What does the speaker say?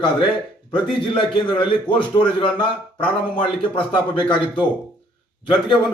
ಆದ್ರೆ ಪ್ರತಿ ಜಿಲ್ಲಾ ಕೇಂದ್ರಗಳಲ್ಲಿ ಕೋಲ್ಡ್ ಸ್ಟೋರೇಜ್ಗಳನ್ನ ಪ್ರಾರಂಭ ಮಾಡಲಿಕ್ಕೆ ಪ್ರಸ್ತಾಪ ಬೇಕಾಗಿತ್ತು. ಜೊತೆಗೆ ಒಂದು.